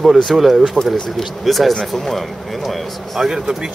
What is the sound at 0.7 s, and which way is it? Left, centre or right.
Speech, centre.